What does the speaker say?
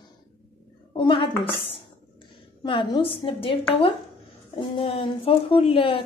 ومعدنوس. معدنوس. نبداو توا نفوحوا.